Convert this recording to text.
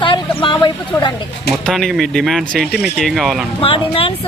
మా వైపు చూడండి. మొత్తానికి మీ డిమాండ్స్ ఏంటి, మీకు ఏం కావాలనుకుంటున్నారు? మా డిమాండ్స్.